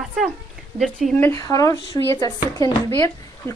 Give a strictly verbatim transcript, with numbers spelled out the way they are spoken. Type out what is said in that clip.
درت فيه ملح حرور، شوية تاع السكنجبير.